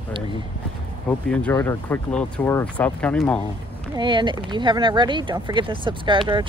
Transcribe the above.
And hope you enjoyed our quick little tour of South County Mall. And if you haven't already, don't forget to subscribe to our